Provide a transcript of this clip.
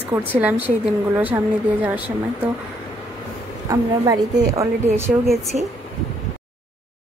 করছিলাম সেই দিনগুলো সামনে দিয়ে যাওয়ার সময়। তো আমরা বাড়িতে অলরেডি এসেও গেছি।